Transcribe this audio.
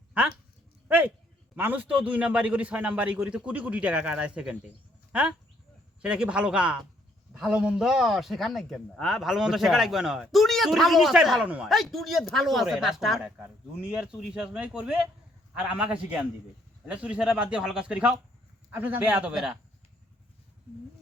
হ্যাঁ, এই মানুষ তো 2 নাম্বারই করি 6 নাম্বারই করি তো কোটি কোটি টাকা কাটায় সেকেন্ডে। হ্যাঁ, সেটা কি ভালো কাম? ভালো মন্দ সেখান নাই কেন? হ্যাঁ, ভালো মন্দ শেখা লাগবে নয়। চুরি দুনিয়া ভালো আছে। জিনিসটাই ভালো নয়। এই দুনিয়া ভালো আছে মাস্টার। দুনিয়ার চুরি সবসময় করবে আর আমার কাছে জ্ঞান দিবে। এটা চুরি ছাড়া বাদ দিয়ে ভালো কাজ করে খাও। আপনি জানেন। বেয়া তো বেড়া।